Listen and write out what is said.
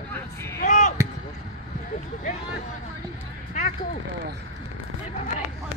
Tackle.